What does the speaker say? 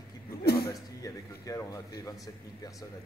Équipe l'Opéra Bastille avec lequel on a fait 27 000 personnes à